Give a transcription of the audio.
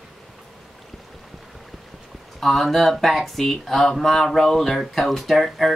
On the backseat of my roller coaster.